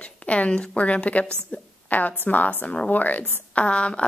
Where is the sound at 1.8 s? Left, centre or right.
Left.